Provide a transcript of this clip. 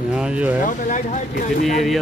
यहाँ जो है इतनी एरिया।